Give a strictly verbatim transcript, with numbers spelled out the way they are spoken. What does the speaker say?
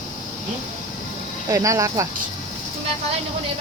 เออ น่ารักว่ะ คุณแม่คะอะไรนึกว่าเน